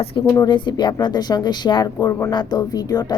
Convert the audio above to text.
আজকে কোনো রেসিপি আপনাদের সঙ্গে শেয়ার করব না, তো ভিডিওটা।